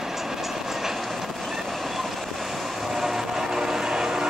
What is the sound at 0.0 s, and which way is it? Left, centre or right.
Train, centre.